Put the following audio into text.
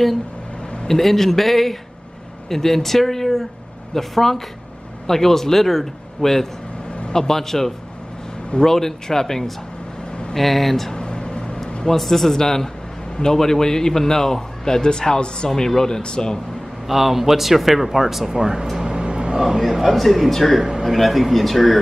In the engine bay, in the interior, the frunk, like it was littered with a bunch of rodent trappings. And once this is done, nobody will even know that this housed so many rodents. So what's your favorite part so far? Oh man, I would say the interior. I mean, I think the interior.